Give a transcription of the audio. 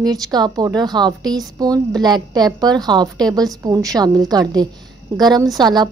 मिर्च का powder half teaspoon, black pepper half tablespoon शामिल कर दें। गरम मसाला।